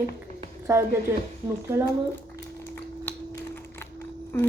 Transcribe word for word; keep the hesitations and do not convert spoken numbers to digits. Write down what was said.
Sadece Nutellalı.